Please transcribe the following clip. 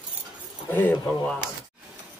हे भगवान।